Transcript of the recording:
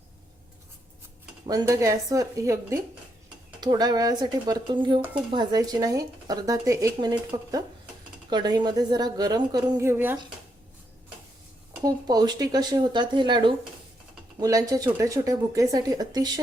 मंद गॅसवर ही अगदी थोड्या वेळासाठी परतून घेऊ, खूप भाजायची नाही, अर्धा ते 1 मिनिट फक्त. कढईमध्ये जरा गरम करून घेऊया. खूप पौष्टिक असे होतात हे लाडू, मुलांच्या छोट्या छोट्या भुकेसाठी अतिशय.